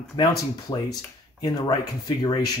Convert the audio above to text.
mounting plate in the right configuration.